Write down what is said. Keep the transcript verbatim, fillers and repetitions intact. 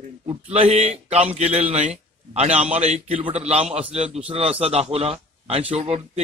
कुठलंही काम केलेलं नाही आणि आम्हाला एक किलोमीटर लांब असलेला दुसरा रस्ता दाखवला आणि शेवट.